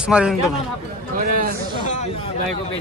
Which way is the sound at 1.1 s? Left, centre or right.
Right.